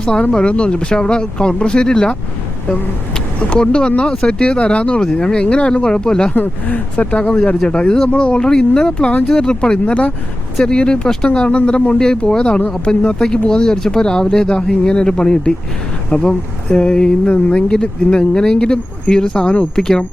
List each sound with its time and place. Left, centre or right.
0.0 s speech: centre
3.5 s speech: left
6.7 s speech: left